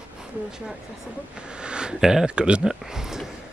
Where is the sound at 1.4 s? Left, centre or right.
Centre.